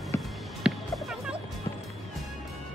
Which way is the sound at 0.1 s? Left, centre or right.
Centre.